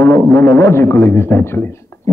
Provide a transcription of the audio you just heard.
monological existentialist.